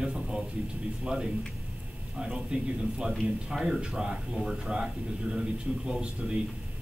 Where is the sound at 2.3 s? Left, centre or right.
Centre.